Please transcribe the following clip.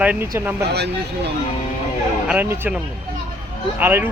আড়াইয়ের নিচে নামবে না? আড়াই নিচে নামবো। আড়াইয়ের নিচে নামবে না, আড়াইয়ের।